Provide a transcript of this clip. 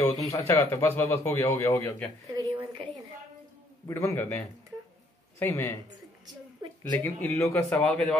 हो, तुम अच्छा गाते हो, बस बस बस, हो गया हो गया हो गया हो गया। तो वीडियो बंद करिए ना। वीडियो बंद कर दें सही में, लेकिन इन लोग का सवाल का जवाब।